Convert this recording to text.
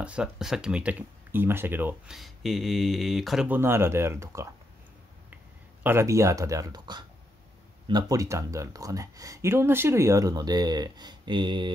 さっきも言いましたけど、カルボナーラであるとか、アラビアータであるとか、ナポリタンであるとかね、いろんな種類あるので、